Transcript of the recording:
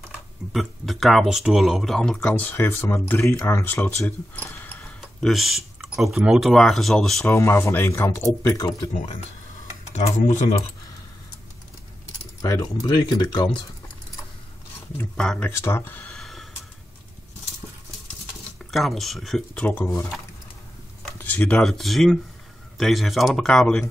de kabels doorlopen. De andere kant heeft er maar 3 aangesloten zitten. Dus ook de motorwagen zal de stroom maar van één kant oppikken op dit moment. Daarvoor moeten er bij de ontbrekende kant een paar extra kabels getrokken worden. Het is hier duidelijk te zien. Deze heeft alle bekabeling.